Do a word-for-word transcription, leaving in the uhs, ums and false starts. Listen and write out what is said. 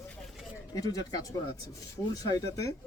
A to Z কাজ করা আছে ফুল শাড়িটাতে।